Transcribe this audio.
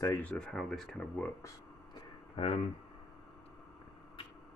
Stages of how this kind of works.